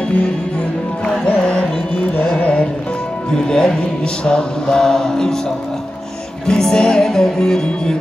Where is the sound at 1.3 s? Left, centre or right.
Left.